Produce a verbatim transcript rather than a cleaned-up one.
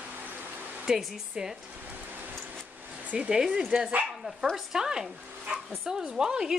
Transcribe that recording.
Daisy, sit. See, Daisy does it on the first time. And so does Wally. He's